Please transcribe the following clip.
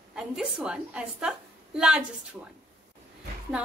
and this one as the largest one. Now